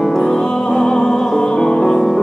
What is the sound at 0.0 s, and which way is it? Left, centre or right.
Music, centre.